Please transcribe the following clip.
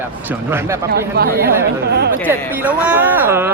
เหมือนแบบ puppy honey อะไรแบบนี้มัน7 ปีแล้วว่า